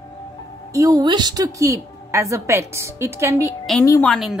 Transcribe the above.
You wish to keep as a pet. It can be anyone in